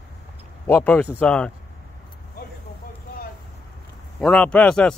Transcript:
What posted signs? Posted on both sides. We're not past that.